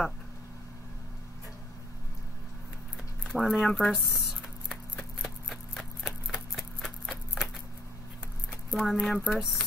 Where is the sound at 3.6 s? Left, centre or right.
Centre.